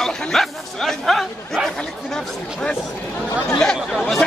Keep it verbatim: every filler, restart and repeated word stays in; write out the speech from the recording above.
بس بس. انت خليك في نفسك بس. لا.